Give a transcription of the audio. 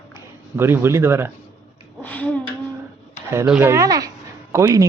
گوری بولی دوبارہ۔ ہیلو گائز۔ کوئی نہیں۔